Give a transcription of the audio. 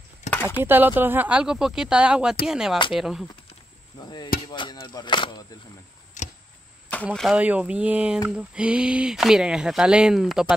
Aquí está el otro, algo poquita de agua tiene, va, pero... No se iba a llenar el barril para batir el cemento. Como ha estado lloviendo. Miren ese talento para